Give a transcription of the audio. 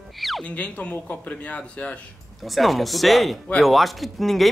Ninguém tomou o copo premiado, você acha? Então você acha que é tudo água? Não, não sei. Ué. Eu acho que ninguém